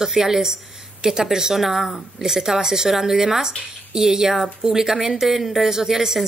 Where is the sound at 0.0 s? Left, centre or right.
Centre.